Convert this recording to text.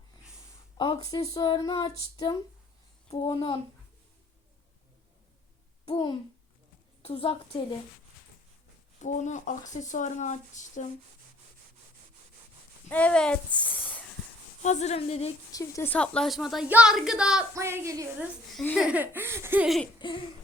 Aksesuarını açtım. Bu onun. Boom. Tuzak teli. Bu onun aksesuarını açtım. Evet. Hazırım dedik. Çift hesaplaşmada yargı dağıtmaya geliyoruz.